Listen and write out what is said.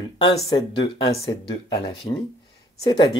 172 172 à l'infini, c'est-à-dire